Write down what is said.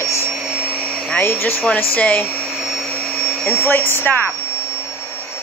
Now you just want to say, inflate stop.